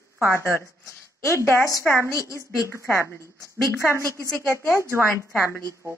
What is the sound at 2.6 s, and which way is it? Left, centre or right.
Speech, right.